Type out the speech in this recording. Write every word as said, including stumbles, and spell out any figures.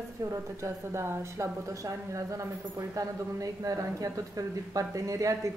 Să fiu răutăcioasă, dar și la Botoșani, la zona metropolitană, domnul Eichner a încheiat tot felul de parteneriate.